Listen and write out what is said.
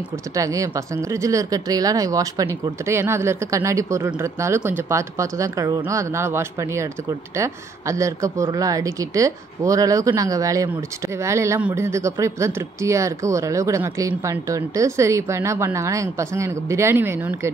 கொடுத்துட்டாங்க என் பசங்க. ஃப்ரிட்ஜில் இருக்க ட்ரேலாம் நான் வாஷ் பண்ணி கொடுத்துட்டேன். ஏன்னா அதில் இருக்க கண்ணாடி பொருள்ன்றதுனால கொஞ்சம் பார்த்து பார்த்து தான் கழுவணும். அதனால் வாஷ் பண்ணி எடுத்து கொடுத்துட்டேன். அதில் இருக்க பொருள்லாம் அடுக்கிட்டு ஓரளவுக்கு நாங்கள் வேலையை முடிச்சிட்டோம். வேலையெல்லாம் முடிஞ்சதுக்கப்புறம் இப்போ தான் திருப்தியாக இருக்குது, ஓரளவுக்கு நாங்கள் க்ளீன் பண்ணிட்டோன்ட்டு. சரி, இப்போ என்ன பண்ணாங்கன்னா எங்கள் பசங்க எனக்கு பிரியாணி வேணும்னு கேட்டு.